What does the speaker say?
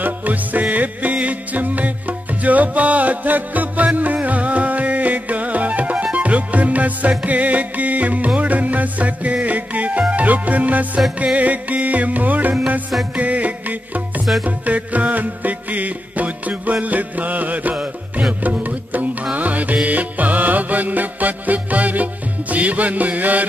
उसे बीच में जो बाधक बन आएगा, रुक न सकेगी मुड़ न सकेगी, रुक न सकेगी मुड़ न सकेगी सत्य क्रांति की उज्ज्वल धारा। प्रभु तुम्हारे पावन पथ पर जीवन।